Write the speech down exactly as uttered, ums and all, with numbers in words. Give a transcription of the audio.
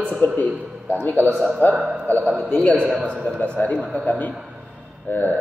Seperti itu. Kami kalau safar, kalau kami tinggal selama sembilan belas hari, maka kami eh,